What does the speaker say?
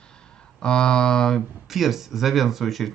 Ферзь завязан, в свою очередь,